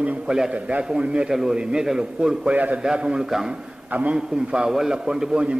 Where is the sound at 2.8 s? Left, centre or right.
Centre.